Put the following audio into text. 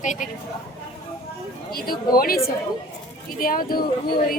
ಕೈ ತೆಗಿ. ಇದು ಗೋಣಿ ಸೊಪ್ಪು. ಇದು ಯಾವುದು?